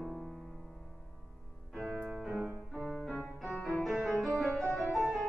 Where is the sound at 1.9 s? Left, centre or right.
Right.